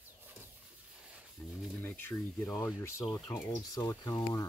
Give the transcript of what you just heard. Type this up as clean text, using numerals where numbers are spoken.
And you need to make sure you get all your silicone, old silicone